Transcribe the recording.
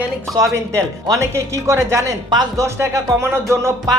Soybean তেল। অনেকে কি করে জানেন, 5-10 টাকা কমানোর জন্য।